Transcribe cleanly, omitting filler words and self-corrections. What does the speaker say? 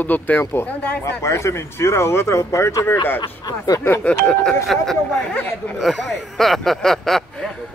Do tempo. Uma parte é mentira, a outra parte é verdade. Você sabe que o guardinha é do meu pai?